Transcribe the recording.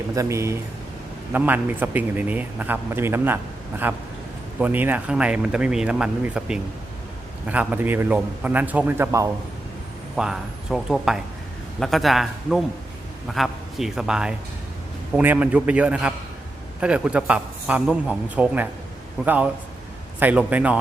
มันจะมี น้ำมันมีสปริงอยู่ในนี้นะครับ มันจะมีน้ำหนักนะครับ ตัวนี้เนี่ยข้างในมันจะไม่มีน้ำมันไม่มีสปริง นะครับ มันจะมีเป็นลม เพราะฉะนั้นโช้คนี่จะเบา กว่าโช้คทั่วไป แล้วก็จะนุ่มนะครับ ขี่สบาย พวกนี้มันยุบไปเยอะนะครับ ถ้าเกิดคุณจะปรับความนุ่มของโช้คเนี่ย คุณก็เอา ใส่ลมน้อยๆ